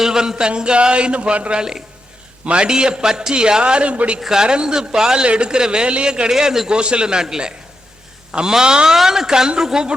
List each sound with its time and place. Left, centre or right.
0.0 s a man's voice: centre; by 1.5 s right
1.5 s a man's voice: right
4.3 s a man's voice: right
5.2 s a man's voice: right
6.3 s speech: centre
6.7 s a man's voice: right
9.0 s a man's voice: centre